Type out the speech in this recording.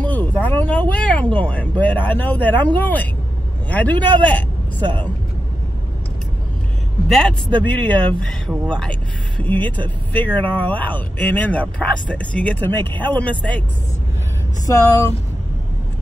Moves. I don't know where I'm going, but I know that I'm going. I do know that. So that's the beauty of life. You get to figure it all out. And in the process, you get to make hella mistakes. So